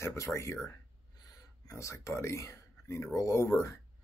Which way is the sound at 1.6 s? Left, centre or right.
Left.